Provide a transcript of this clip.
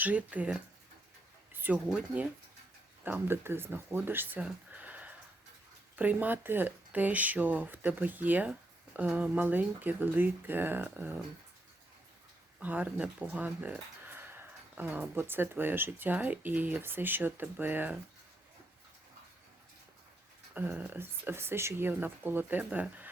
Жити сьогодні, там, де ти знаходишся, приймати те, що в тебе є, маленьке, велике, гарне, погане, бо це твоє життя і все, що є навколо тебе.